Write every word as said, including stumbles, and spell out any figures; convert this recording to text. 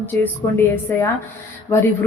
చేసుకోండి ఏసయ్య. వారి.